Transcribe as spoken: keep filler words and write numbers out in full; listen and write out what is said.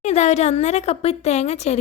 ഇതാ ഒരു ഒന്നര കപ്പ് തേങ്ങ ചെരി.